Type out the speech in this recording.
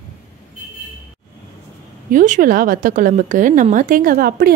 யூஸ்வலாக வத்த குழம்புக்கு நம்ம தேங்காவை அப்படி